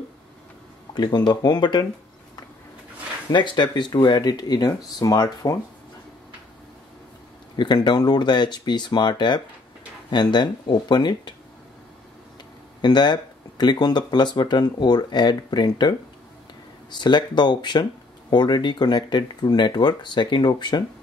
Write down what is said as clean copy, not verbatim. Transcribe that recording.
Click on the home button. Next step is to add it in a smartphone. You can download the HP Smart app and then open it. In the app, click on the plus button or add printer. Select the option already connected to network, second option.